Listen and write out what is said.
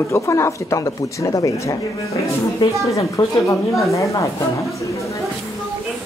Moet ook vanavond je tanden poetsen, hè, dat weet je. Hè? Peter is een foto van u met mij maken, hè?